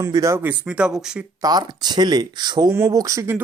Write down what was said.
বিধায়ক স্মিতা বক্সি, তার ছেলে সৌম্য বক্সি কিন্তু।